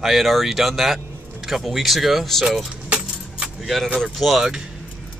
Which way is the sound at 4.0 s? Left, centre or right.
Centre.